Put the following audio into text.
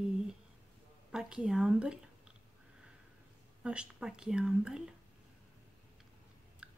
Pak i ëmbël. Është pak i ëmbël.